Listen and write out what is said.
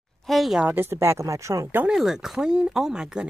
Hey y'all, this is the back of my trunk. Don't it look clean? Oh my goodness.